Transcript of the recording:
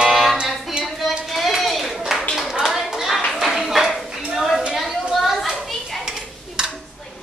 And that's the end of that game. All right, next, do you know what Daniel was? I think he was like.